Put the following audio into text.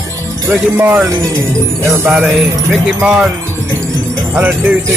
Ricky Martin, everybody. Ricky Martin, 102.